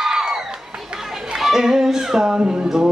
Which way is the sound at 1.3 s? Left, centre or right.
Centre.